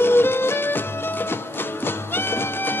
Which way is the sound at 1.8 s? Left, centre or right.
Left.